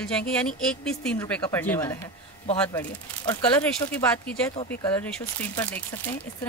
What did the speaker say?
जाएंगे, यानी एक पीस 3 रुपए का पड़ने वाला है। बहुत बढ़िया। और कलर रेशो की बात की जाए तो आप ये colour ratio screen पर देख सकते हैं। इस तरह।